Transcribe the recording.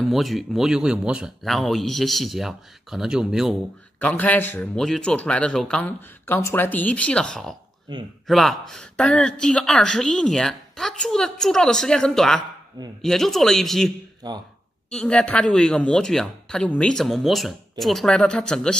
模具会有磨损，然后一些细节啊，可能就没有刚开始模具做出来的时候，刚刚出来第一批的好，是吧？但是这个21年，它铸造的时间很短，也就做了一批啊，应该它就有一个模具啊，它就没怎么磨损，做出来的它整个。